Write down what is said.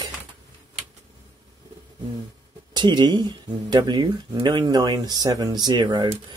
TDW9970.